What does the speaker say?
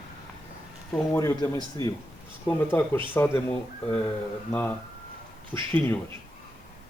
То говорю для майстрів. Скло ми також садимо на ущільнювач.